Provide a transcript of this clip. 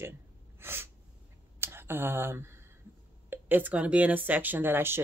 It's going to be in a section that I should.